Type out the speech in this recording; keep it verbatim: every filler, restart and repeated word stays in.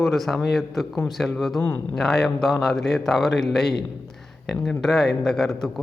ஒரு சமயத்துக்கும் செல்வதும் நியாயம்தான், அதிலே தவறில்லை என்கின்ற இந்த கருத்து.